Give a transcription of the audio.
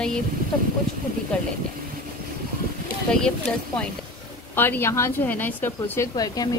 ये सब कुछ खुद ही कर लेते हैं, इसका ये प्लस पॉइंट। और यहाँ जो है ना इसका प्रोजेक्ट वर्क है।